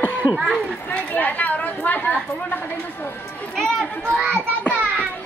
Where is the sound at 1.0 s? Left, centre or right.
Left.